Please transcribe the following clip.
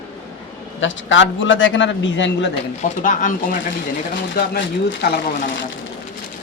Just কাঠগুলো দেখেন আর ডিজাইনগুলো দেখেন, কতটা আনকমন একটা ডিজাইন। এটার মধ্যে আপনার হিউজ কালার পাবেন আমার কাছে।